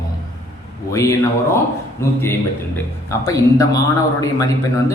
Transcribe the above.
Y என்ன வரும்? 152. அப்போ இந்த மாணவருடைய மதிப்பெண் வந்து